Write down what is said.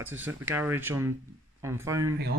To set the garage on phone. Hang on.